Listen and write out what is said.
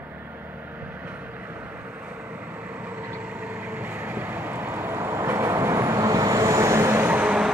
(no speech)